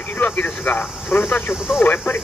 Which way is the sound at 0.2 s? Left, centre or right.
Left.